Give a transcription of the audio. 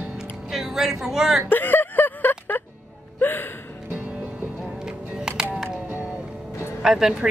Getting ready for work. I've been pretty